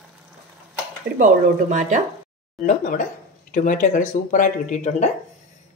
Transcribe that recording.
ഒരു ബൗളിലോട്ട് മാറ്റാം. നമ്മുടെ ടൊമാറ്റോ കറി സൂപ്പറായിട്ട് കിട്ടിയിട്ടുണ്ട്.